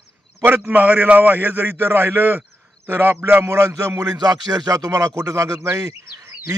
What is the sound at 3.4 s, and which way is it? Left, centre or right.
Music, right.